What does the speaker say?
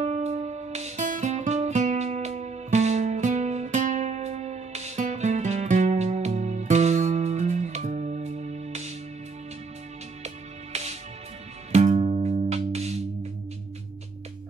(no speech)